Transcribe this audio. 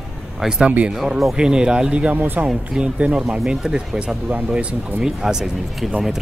Ahí están bien, ¿no? Por lo general, digamos, a un cliente normalmente les puede estar durando de 5.000 a 6.000 kilómetros.